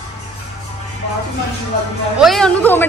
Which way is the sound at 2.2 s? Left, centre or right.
Centre.